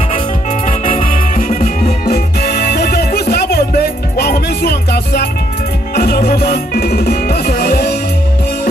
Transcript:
Kotoku saa bombe wɔn home nso wɔn kasa. Adɔkoma. Wasɔrɔ.